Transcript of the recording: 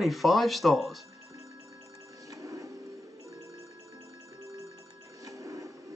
Five stars.